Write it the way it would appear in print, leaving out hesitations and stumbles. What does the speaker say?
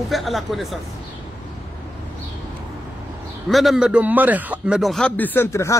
Fait à la connaissance. Menen meɗon mari, meɗon habbi centre ha.